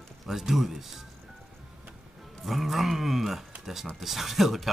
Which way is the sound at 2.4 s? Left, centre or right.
Centre.